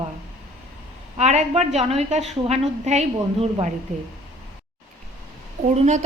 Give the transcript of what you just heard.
আর একবার জনৈকা শুভানুধ্যায়ী বন্ধুর বাড়িতে। অরুণা।